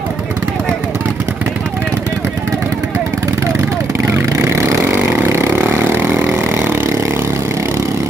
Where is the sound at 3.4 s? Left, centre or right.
Right.